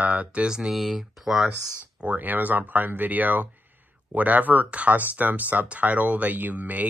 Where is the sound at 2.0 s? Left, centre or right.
Right.